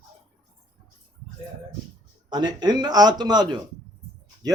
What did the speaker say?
અને ઇન આત્મા જો.